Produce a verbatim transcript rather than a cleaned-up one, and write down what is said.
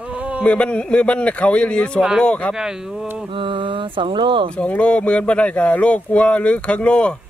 มือมันมือมันเขาอีหลีสองโลครับ ได้อยู่ อ๋อสองโล สองโลมือมันบ่ได้ก็โลกว่าหรือครึ่งโล